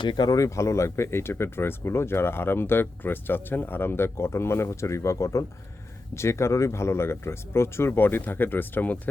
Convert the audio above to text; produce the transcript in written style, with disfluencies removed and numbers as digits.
যে কারোরই ভালো লাগবে এই টাইপের ড্রেসগুলো। যারা আরামদায়ক ড্রেস চাচ্ছেন, আরামদায়ক কটন মানে হচ্ছে রিবা কটন, যে কারোরই ভালো লাগে ড্রেস। প্রচুর বডি থাকে ড্রেসটার মধ্যে।